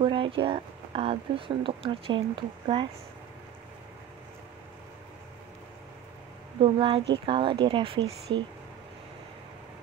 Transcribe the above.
Aja habis untuk ngerjain tugas. Belum lagi kalau direvisi.